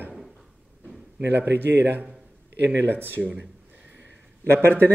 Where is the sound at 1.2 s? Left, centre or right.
Right.